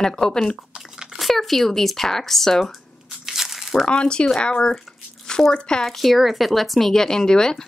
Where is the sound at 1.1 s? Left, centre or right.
Centre.